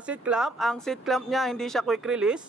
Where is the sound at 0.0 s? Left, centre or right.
Centre.